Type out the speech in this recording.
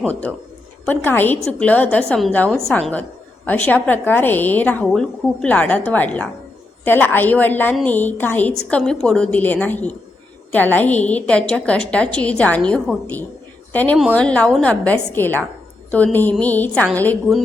होतं, पण काही चुकलं तर समजावून सांगत. अशा प्रकारे राहुल खूप लाडात वाढला. त्याला आईवडिलांनी काहीच कमी पडू दिले नाही. त्यालाही त्याच्या कष्टाची जाणीव होती. त्याने मन लावून अभ्यास केला. तो नेहमी चांगले गुण.